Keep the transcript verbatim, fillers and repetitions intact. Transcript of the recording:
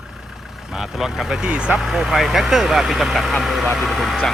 มาทดลองขับไปที่ซับโพไพรแทรกเตอร์วาปีจำกัดอำเภอวาปีปทุมจัง